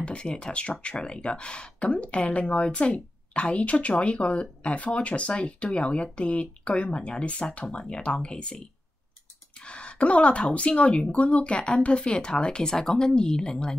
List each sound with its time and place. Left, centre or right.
0.0 s speech: left
7.6 s speech: centre
7.9 s speech: left
9.6 s speech: left